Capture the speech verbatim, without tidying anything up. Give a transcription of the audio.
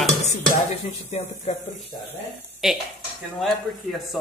Praticidade a gente tenta caprichar, né? É. Porque não é porque é só.